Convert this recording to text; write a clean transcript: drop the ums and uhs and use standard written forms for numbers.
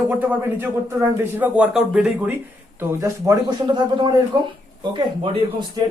করতে পারবে, নিচেও করতে পারবে। আমি বেশিরভাগ ওয়ার্কআউট বেডেই করি। তো জাস্ট বডি পোর্শনটা থাকবে তোমার এরকম, ওকে, বডি এরকম স্ট্রেট।